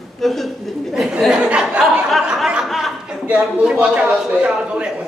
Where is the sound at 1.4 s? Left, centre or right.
Right.